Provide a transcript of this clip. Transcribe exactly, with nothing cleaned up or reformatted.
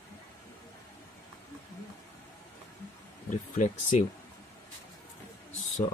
Reflexive. So.